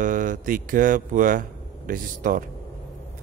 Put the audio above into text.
3 buah resistor.